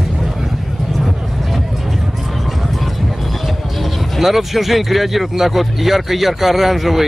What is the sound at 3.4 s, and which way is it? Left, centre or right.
Speech, centre.